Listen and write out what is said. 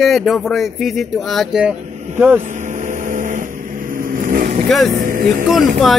Don't forget visit to Aceh because you couldn't find.